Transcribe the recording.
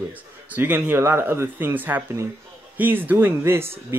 So you're going to hear a lot of other things happening. He's doing this.